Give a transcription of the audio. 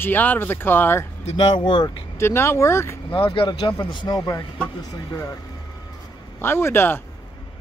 Out of the car. Did not work. Did not work? And now I've got to jump in the snowbank and put this thing back. I would.